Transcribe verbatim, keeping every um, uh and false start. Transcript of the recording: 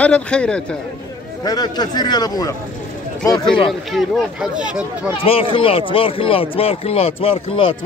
هذا الخيرات. خيرات ثلاثين ريال ابويا. تبارك الله. الكيلو بحال الشهد تبارك تبارك الله تبارك الله تبارك الله تبارك الله.